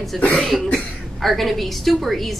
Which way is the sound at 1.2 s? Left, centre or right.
Centre.